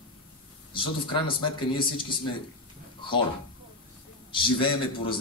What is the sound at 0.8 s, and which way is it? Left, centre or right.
A man's voice, centre.